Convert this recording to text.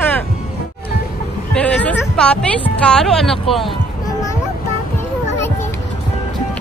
Pero esos papes caro, anak ko.